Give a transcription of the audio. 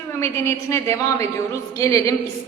Ve medeniyetine devam ediyoruz. Gelelim.